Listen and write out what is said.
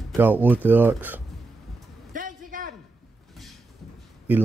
Got Orthodox.